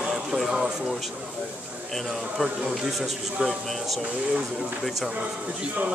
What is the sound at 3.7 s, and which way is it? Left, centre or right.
Speech, centre.